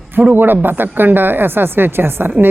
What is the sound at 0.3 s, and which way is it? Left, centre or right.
A woman's voice, right.